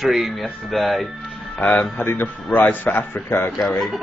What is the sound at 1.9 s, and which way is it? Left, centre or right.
Speech, left.